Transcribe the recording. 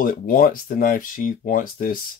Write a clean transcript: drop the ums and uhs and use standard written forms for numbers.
It wants the knife sheath, wants this